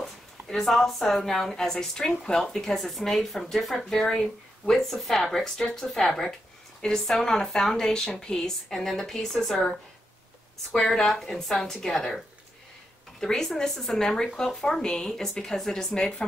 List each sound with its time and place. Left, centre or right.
0.5 s speech: centre
10.7 s speech: centre
13.2 s speech: centre